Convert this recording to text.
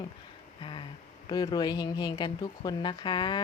รวยๆเฮงๆกันทุกคนนะคะ